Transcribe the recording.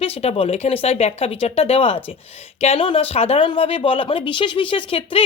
সেটা বলো। এখানে তাই ব্যাখ্যা বিচারটা দেওয়া আছে। কেন না সাধারণভাবে বলা মানে বিশেষ বিশেষ ক্ষেত্রে।